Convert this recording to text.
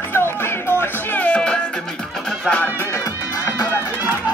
Arrested me because I did it. But I didn't.